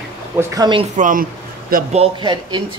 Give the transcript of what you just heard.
Was coming from the bulkhead intake.